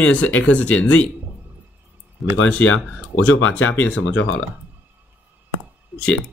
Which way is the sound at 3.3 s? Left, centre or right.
Left.